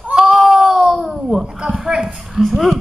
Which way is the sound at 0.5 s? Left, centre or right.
Centre.